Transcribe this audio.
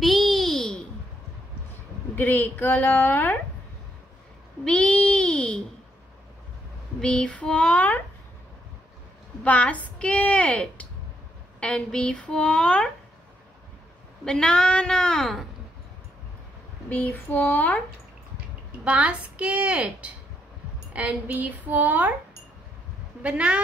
B. Grey color. B. B for basket and B for banana. B for basket and B for banana.